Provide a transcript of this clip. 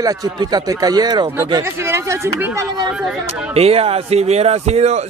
Las chispitas te cayeron. No, porque si hubiera sido chispita, le hubiera sido solo como Hija, si hubiera sido.